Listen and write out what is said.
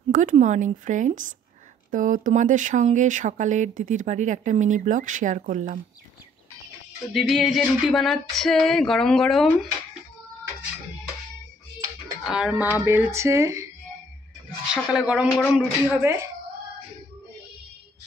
Good morning friends. তো তোমাদের সঙ্গে সকালের দিদির বাড়ির একটা mini blog share করলাম। তো দিদি এই যে রুটি বানাচ্ছে গরম গরম, আর মা বেলছে। সকালে গরম গরম রুটি হবে।